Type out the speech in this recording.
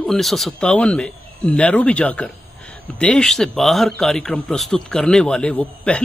1957 में नैरोबी जाकर देश से बाहर कार्यक्रम प्रस्तुत करने वाले वो पहले।